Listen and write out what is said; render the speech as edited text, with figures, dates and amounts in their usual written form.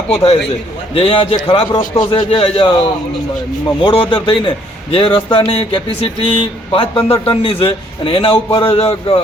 થાય છે. જે અહીંયા જે ખરાબ રસ્તો છે, જે મોડવદર થઈને જે રસ્તાની કેપેસિટી 5-15 ટનની છે અને એના ઉપર જ.